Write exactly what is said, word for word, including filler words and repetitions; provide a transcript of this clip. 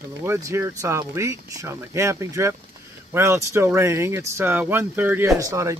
From the woods here at Sauble Beach on my camping trip. Well, it's still raining. It's uh, one thirty. I just thought I'd